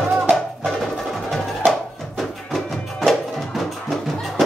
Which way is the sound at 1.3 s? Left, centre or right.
Centre.